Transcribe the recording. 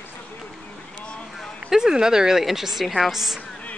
This is another really interesting house.